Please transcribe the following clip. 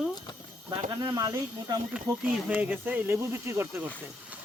বাগানের মালিক মোটামুটি ফকির হয়ে গেছে এই লেবু বিক্রি করতে করতে।